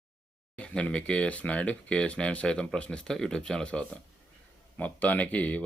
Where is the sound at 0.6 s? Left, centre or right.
Centre.